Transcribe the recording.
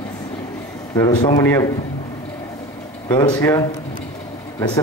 There are so many girls here.